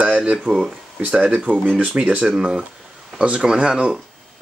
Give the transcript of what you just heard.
Der er det på Windows Media Center. Og så går man herned.